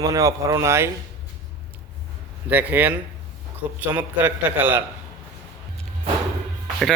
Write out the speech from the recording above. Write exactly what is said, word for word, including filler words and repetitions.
মানে অফারও নাই। দেখেন, খুব চমৎকার একটা কালার। এটা।